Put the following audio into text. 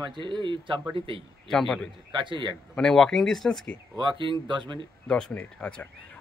আছে এই চাম্পাটিতেই। চাম্পাটি। কাছেই একদম। মানে ওয়াকিং ডিস্টেন্স কি? Walking 10 minute. 10 minute, আচ্ছা।